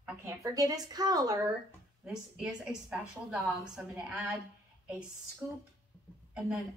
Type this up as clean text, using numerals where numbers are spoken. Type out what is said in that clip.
I can't forget his collar. This is a special dog, so I'm gonna add a scoop and then